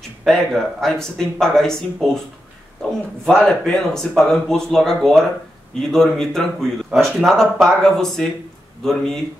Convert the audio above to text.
Te pega, aí você tem que pagar esse imposto. Então vale a pena você pagar o imposto logo agora e dormir tranquilo. Eu acho que nada paga você dormir.